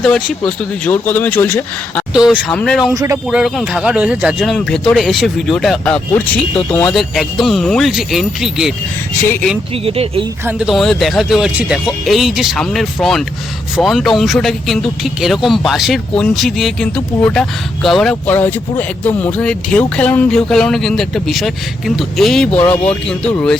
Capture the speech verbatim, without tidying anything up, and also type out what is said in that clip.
পারছি প্রস্তুতি জোর কদমে চলছে। তো সামনের অংশটা পুরো এরকম ঢাকা রয়েছে, যার জন্য আমি ভেতরে এসে ভিডিওটা করছি। তো তোমাদের একদম মূল যে এন্ট্রি গেট, সেই এন্ট্রি গেটের এইখান থেকে তোমাদের দেখাতে পারছি। দেখো এই যে সামনের ফ্রন্ট ফ্রন্ট অংশটাকে কিন্তু ঠিক এরকম বাঁশের কঞ্চি দিয়ে কিন্তু পুরোটা কভার আপ করা হয়েছে, পুরো একদম মোটামুটি ঢেউ খেলানো ঢেউ খেলানো কিন্তু একটা বিষয় কিন্তু এই বরাবর কিন্তু রয়েছে।